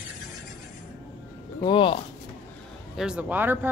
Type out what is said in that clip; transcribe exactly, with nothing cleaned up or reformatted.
Cool. There's the water park.